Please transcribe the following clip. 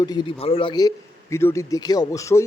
যদি ভালো লাগে ভিডিওটি দেখে অবশ্যই।